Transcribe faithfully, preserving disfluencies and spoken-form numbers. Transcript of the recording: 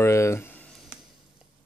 Uh,